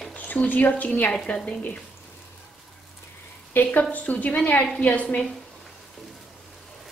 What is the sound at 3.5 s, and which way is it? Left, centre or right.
A woman's voice, left.